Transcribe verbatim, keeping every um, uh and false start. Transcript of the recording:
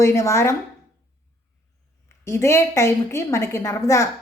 పోయిన వారం ఇదే టైంకి మనకి నర్మదా.